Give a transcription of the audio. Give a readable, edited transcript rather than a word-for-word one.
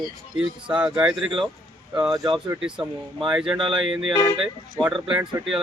ఈ గాయత్రిలో జాబ్స్ పెట్టిస్తాము. మా ఎజెండాలో ఏంది అని అంటే వాటర్ ప్లాంట్స్ పెట్టి.